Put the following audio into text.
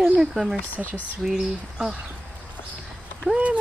Glimmer's such a sweetie. Oh, Glimmer.